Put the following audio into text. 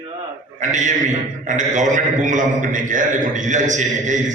అంటే ఏమి అంటే గవర్నమెంట్ భూములు అమ్ముకునేకే, లేకుంటే ఇది చేయనికే, ఇది.